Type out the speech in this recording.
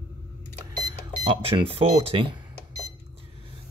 Option 40.